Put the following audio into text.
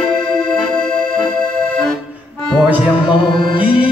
多想某一。